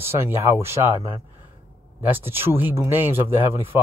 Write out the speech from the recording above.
Son, Yahawashi, man. That's the true Hebrew names of the Heavenly Father.